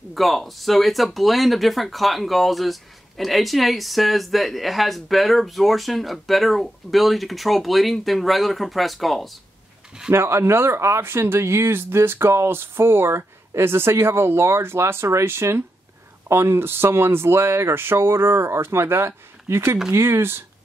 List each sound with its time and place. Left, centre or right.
0.1 s speech: centre
10.1 s speech: right